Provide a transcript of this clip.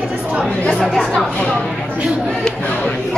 Just stop.